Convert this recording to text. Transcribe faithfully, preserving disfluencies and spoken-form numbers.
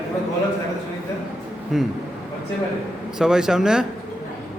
পুরো গোল হচ্ছে, দেখো তো সুনিতা। হুম। হচ্ছে এবারে। সবাই সামনে।